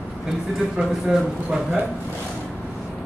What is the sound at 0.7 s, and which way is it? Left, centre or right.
Speech, centre.